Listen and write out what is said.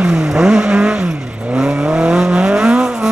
(no speech)